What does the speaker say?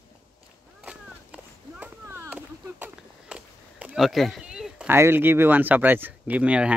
It's normal. Okay, I will give you one surprise. Give me your hand.